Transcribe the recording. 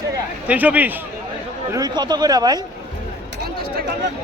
320। রুই কত করে ভাই?